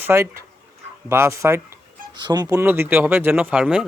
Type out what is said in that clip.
Side বা side সম্পূর্ণ দিতে হবে যেন ফার্মে।